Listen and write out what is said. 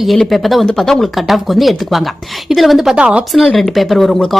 7 paper தான் வந்து பார்த்தா உங்களுக்கு கட் ஆஃப் வந்து எடுத்துக்குவாங்க. இதுல வந்து பார்த்தா ஆப்ஷனல் 2 பேப்பர் வரும் உங்களுக்கு.